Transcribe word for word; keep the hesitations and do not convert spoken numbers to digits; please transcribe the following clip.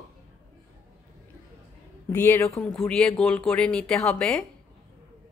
দিয়ে এরকম ঘুরিয়ে গোল করে নিতে হবে।